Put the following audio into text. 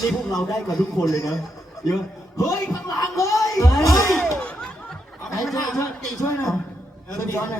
นี่พวกเราได้กันทุกคนเลยนะเยอะเฮ้ยข้างหลังเฮ้ย เฮ้ย ช่วยช่วยตีช่วยหน่อย ช่วยพี่ย้อนหน่อย